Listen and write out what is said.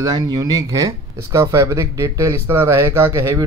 Design unique है। इसका fabric detail इस तरह रहेगा कि हेवी।